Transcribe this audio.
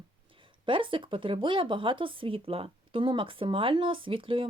Персик потребує багато світла, тому максимально освітлюємо.